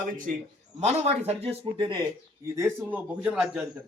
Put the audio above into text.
భావించి మనం వాటిని సరి చేసుకుంటేనే ఈ దేశంలో బహుజన రాజ్యాధికారి.